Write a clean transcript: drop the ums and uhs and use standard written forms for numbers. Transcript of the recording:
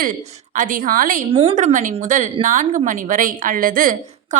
அதிகாலை 3 மணி முதல் 4 மணி வரை அல்லது.